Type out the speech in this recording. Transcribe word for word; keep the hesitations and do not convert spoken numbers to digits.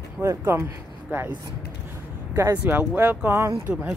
Welcome, guys. Guys, you are welcome to my